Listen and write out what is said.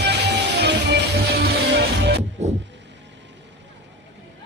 (no speech)